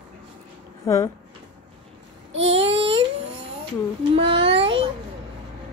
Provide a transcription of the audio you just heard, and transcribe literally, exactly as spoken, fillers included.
हाँ। Is my.